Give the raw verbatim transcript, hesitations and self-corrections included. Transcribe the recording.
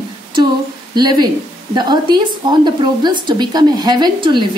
to live in. The earth is on the progress to become a heaven to live.